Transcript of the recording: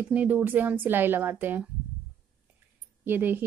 इतनी दूर से हम सिलाई लगाते हैं। ये देखिए।